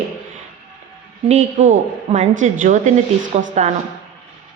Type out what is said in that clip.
నీకు మంచి జ్యోతిని తీసుకొస్తాను.